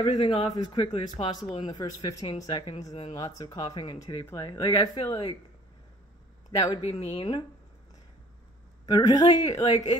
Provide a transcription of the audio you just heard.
Everything off as quickly as possible in the first 15 seconds and then lots of coughing and titty play. Like, I feel like that would be mean. But really, like,